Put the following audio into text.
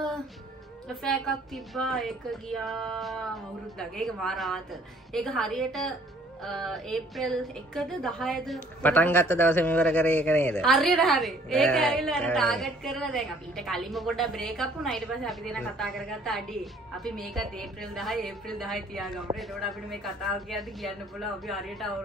අෆෙයාර් එකක් තිබ්බා. ඒක ගියා අවුරුද්දක්. ඒක මාර ආතල්. ඒක හරියට ඒප්‍රිල් 1ද 10ද පටන් ගත්ත දවසේම ඉවර කරේ ඒක නේද? හරියට හරි. ඒක ඇවිල්ලා අර ටාගට් කරලා දැන් අපි ඊට කලින්ම පොඩ්ඩක් බ්‍රේක් අප් වුණා. ඊට පස්සේ අපි දෙන්නා කතා කරගත්තා අඩේ අපි මේකත් ඒප්‍රිල් 10 ඒප්‍රිල් 10 තියාගමු. එතකොට අපිට මේ කතාව කියද්දි කියන්න පුළුවන් අපි හරියට.